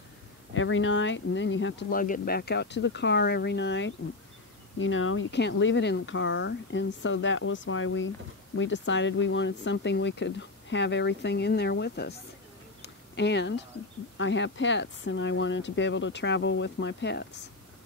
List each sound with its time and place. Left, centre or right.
0.6 s speech: left